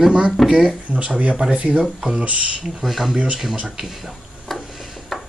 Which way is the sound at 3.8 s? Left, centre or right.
Centre.